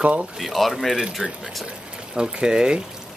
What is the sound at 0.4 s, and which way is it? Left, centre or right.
Speech, centre.